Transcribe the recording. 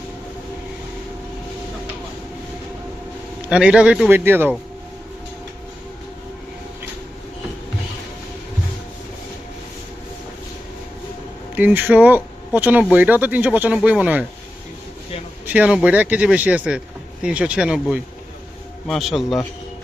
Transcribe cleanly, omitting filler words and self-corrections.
আর এটাকে একটু ওয়েট দিয়ে দাও। 395, এটাও তো 395 মনে হয়। 96, এটা 1 কেজি বেশি আছে, 396। মাশাল্লাহ।